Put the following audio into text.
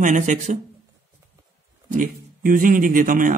Minus x, ये using ही लिख देता हूँ मैं।